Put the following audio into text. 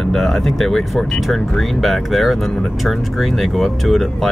And I think they wait for it to turn green back there, and then when it turns green, they go up to it at